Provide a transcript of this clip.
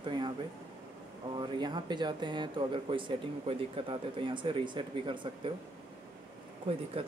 तो यहाँ पे, और यहाँ पे जाते हैं तो अगर कोई सेटिंग में कोई दिक्कत आती है तो यहाँ से रीसेट भी कर सकते हो, कोई दिक्कत।